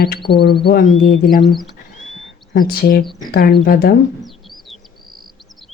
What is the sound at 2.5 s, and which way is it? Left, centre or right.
Speech, left.